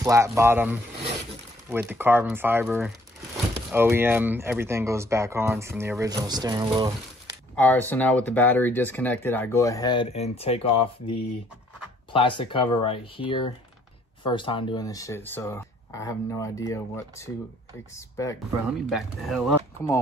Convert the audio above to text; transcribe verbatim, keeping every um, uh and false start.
Flat bottom with the carbon fiber O E M, everything goes back on from the original steering wheel. All right, so now with the battery disconnected, I go ahead and take off the plastic cover right here. First time doing this shit, so I have no idea what to expect. Bro, let me back the hell up. Come on.